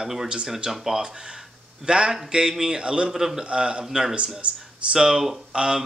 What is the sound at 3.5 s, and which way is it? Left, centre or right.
Speech, right.